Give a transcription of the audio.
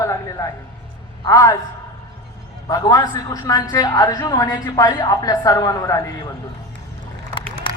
लागलेला आहे. आज भगवान श्रीकृष्णांचे अर्जुन होण्याची पाळी आपल्या सर्वांवर आलेली बंधू.